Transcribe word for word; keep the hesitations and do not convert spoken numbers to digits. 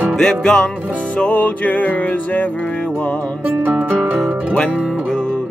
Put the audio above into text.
They've gone for soldiers, everyone. When will